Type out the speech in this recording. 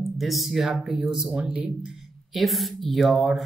This you have to use only if your